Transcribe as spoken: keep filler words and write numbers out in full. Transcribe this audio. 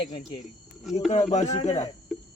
એ કરા બાસી કરા.